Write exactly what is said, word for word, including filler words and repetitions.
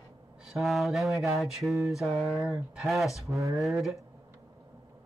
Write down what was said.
So then we gotta choose our password.